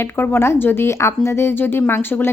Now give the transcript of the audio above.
Add করব না। যদি আপনাদের মাংসগুলো